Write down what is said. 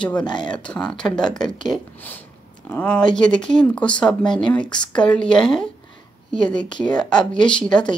जो बनाया था ठंडा करके। ये देखिए, इनको सब मैंने मिक्स कर लिया है। ये देखिए, अब ये शीरा तैयार।